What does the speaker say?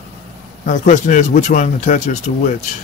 Now the question is, which one attaches to which?